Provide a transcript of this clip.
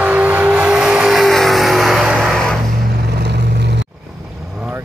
Our